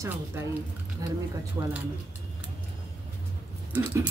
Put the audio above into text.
अच्छा होता है घर में कछुआ लाना।